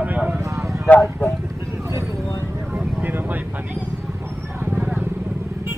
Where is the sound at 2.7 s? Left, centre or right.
Right.